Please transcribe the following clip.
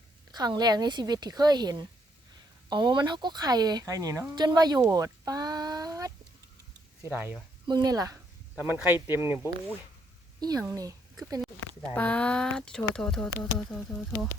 ครั้งแรกในชีวิตที่เคยเห็น อ๋อ มันเฮาก็ไข่ ไข่นี่เนาะ จนว่าโหยด ป๊าด เสียดายว่ะ มึงนี่ล่ะ ถ้ามันไข่เต็มนี่ บู๊ย อีหยังนี่ คือเป็น เสียดาย ป๊าด โถ โถ โถ